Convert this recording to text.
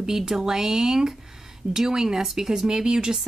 Be delaying doing this because maybe you just